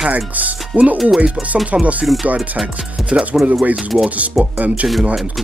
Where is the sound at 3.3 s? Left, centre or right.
Centre.